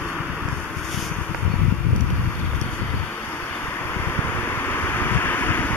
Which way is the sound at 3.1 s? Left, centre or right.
Left.